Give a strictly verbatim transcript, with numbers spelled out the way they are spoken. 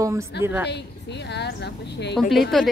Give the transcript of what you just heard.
Rooms dira. C R, na po siya. Kompleto.